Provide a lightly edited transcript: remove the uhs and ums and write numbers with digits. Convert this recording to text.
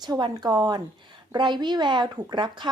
ชวันกร ไร้วี่แววถูกรับเข้า